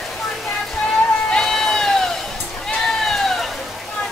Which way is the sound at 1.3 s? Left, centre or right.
Centre.